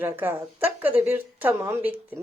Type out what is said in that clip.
Dakikada bir tamam bitti.